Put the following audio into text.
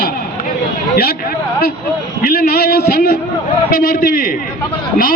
ಯಾಕೆ ಇಲ್ಲಿ ನಾವು ಸಣ್ಣ ಮಾಡ್ತೀವಿ ನಾವು.